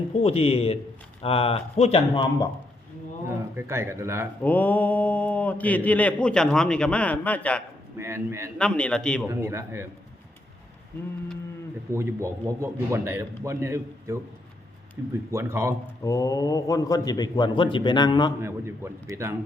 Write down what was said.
ภูที่ภูจันหอมบ่ เออใกล้ๆกันนั่นละ โอ้ที่เลขภูจันหอมนี่ก็มาจาก แมนแมน น้ำนี่ละตีบ่ นั่นนี่ละเออ อืม แต่ปูจะบอกว่าอยู่บ่อนใดแล้วบ่อนนี้เดี๋ยวไปกวนเขา โอ้คนสิไปกวนคนสิไปนั่งเนาะ เออว่าจะกวนไปตั้ง